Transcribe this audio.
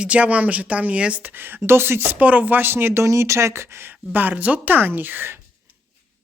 Widziałam, że tam jest dosyć sporo właśnie doniczek bardzo tanich.